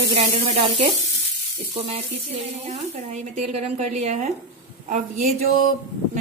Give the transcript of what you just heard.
Grinder में डाल के इसको मैं पीस ले रही हूँ। यहाँ कढ़ाई में तेल गरम कर लिया है। अब ये जो